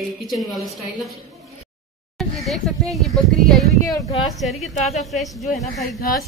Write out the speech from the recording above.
Kitchen वाला style ना। ये देख सकते हैं ये बकरी आई हुई है और घास चल रही है, ताज़ा फ्रेश जो है ना भाई घास।